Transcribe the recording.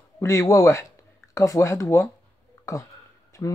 واللي هو واحد، K في واحد هو K.